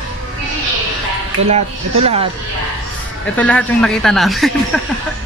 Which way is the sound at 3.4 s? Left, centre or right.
Centre.